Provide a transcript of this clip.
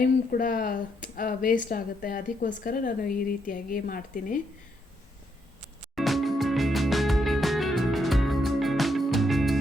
ಕೂಡ ವೇಸ್ಟ್ ಆಗುತ್ತೆ. ಅದಕ್ಕೋಸ್ಕರ ನಾನು ಈ ರೀತಿಯಾಗಿ ಮಾಡ್ತೀನಿ.